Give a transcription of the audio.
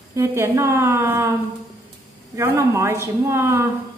Thì tiền nó rau nó mỏi chỉ mua.